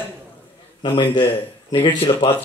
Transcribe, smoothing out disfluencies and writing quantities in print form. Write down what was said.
நம்ம இந்த நிகழ்ச்சியில் பார்த்து.